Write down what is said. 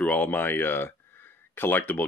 Through all my collectible.